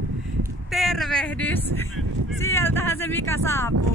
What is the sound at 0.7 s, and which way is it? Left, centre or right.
Speech, centre.